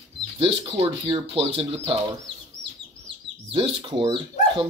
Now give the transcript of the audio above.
This cord here plugs into the power. This cord comes